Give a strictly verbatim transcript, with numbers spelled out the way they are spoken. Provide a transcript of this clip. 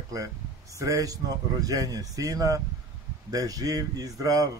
Dakle, srećno rođenje sina, da je živ i zdrav.